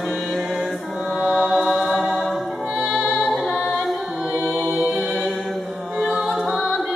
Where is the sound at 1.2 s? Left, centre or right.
Centre.